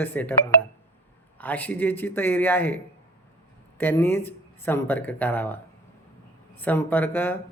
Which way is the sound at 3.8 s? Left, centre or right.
Centre.